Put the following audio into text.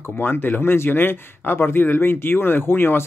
Como antes los mencioné, a partir del 21 de junio va a